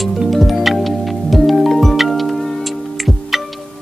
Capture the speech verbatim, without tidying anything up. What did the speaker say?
(no speech)